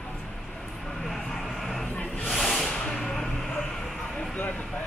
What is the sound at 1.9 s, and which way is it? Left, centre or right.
Snake, left.